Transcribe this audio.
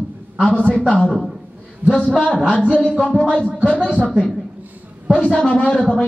आवश्यकताहरू जसमा राज्यले कम्प्रोमाइज गर्नै सक्दैन, पैसा नभएर तपाईँ।